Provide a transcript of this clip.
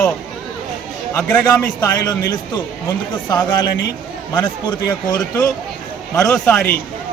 అగ్రగామి స్థాయిలో నిలుస్తూ ముందుకు సాగాలని మనస్ఫూర్తిగా కోరుతూ మరోసారి.